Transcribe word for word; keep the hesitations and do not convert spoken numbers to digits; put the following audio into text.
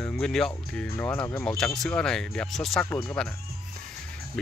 Nguyên liệu thì nó là cái màu trắng sữa này, đẹp xuất sắc luôn các bạn ạ.